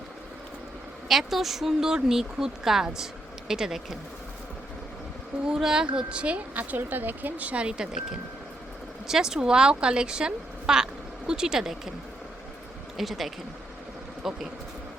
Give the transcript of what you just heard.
এত সুন্দর নিখুঁত কাজ। এটা দেখেন, পুরা হচ্ছে আঁচলটা দেখেন, শাড়িটা দেখেন, just wow collection. কুচিটা দেখেন, এটা দেখেন, ওকে।